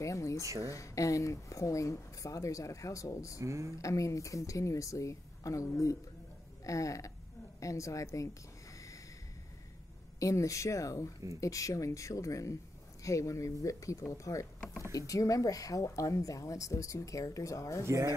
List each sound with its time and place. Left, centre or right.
0.0 s speech: left
3.3 s speech: right
3.7 s speech: left
8.7 s snort: left
10.2 s speech: left
17.8 s speech: right